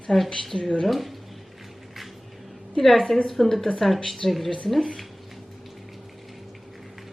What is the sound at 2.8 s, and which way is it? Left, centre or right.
A woman's voice, centre.